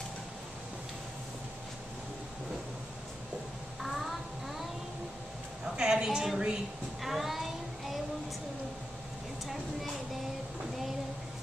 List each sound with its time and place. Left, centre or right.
5.8 s a woman's voice: centre
7.0 s child singing: centre